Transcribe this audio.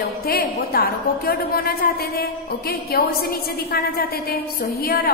लोग थे वो तारों को क्यों डुबोना चाहते थे? ओके, क्यों उसे नीचे दिखाना चाहते थे? So here.